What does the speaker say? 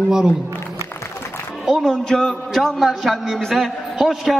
Var olun. 10. Canlar Şenliğimize hoş geldiniz.